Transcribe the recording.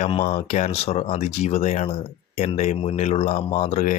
അമ്മ ക്യാൻസർ അതിജീവിതയാണ്. എൻ്റെ മുന്നിലുള്ള മാതൃക.